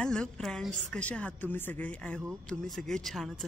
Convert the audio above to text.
Hello friends, कसे आहात तुम्ही सगळे? I hope तुम्ही सगळे छानच.